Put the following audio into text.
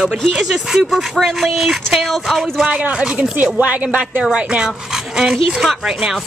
But he is just super friendly. His tail's always wagging. I don't know if you can see it wagging back there right now. And he's hot right now.